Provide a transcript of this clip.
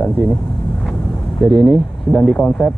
Sini. Jadi ini sedang dikonsep.